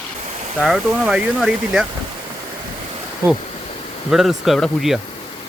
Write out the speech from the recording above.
താഴോട്ട് പോകുന്ന വഴിയൊന്നും അറിയത്തില്ല. ഓ, ഇവിടെ റിസ്ക്കാ, ഇവിടെ കുഴിയാ.